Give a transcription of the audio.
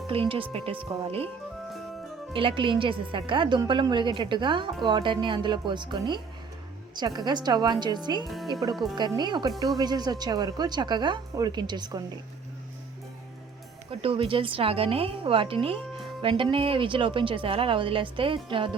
Clean చేసి పెట్టేసుకోవాలి. ఇలా క్లీన్ చేసేసాక దుంపలు ములిగేటట్టుగా వాటర్ని అందులో పోసుకొని చక్కగా స్టవ్ ఆన్ చేసి ఇప్పుడు కుక్కర్ని ఒక 2 విజిల్స్ వచ్చే వరకు చక్కగా ఉడికించేసుకోండి. ఒక 2 విజిల్స్ రాగానే వాటిని వెంటనే విజిల్ ఓపెన్ చేసేయాలి. అలా వదిలేస్తే